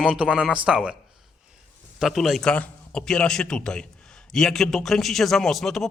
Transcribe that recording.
Montowana na stałe. Ta tulejka opiera się tutaj. I jak ją dokręcicie za mocno, to po